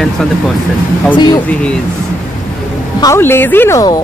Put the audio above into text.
Depends on the person, how lazy he is. How lazy? No.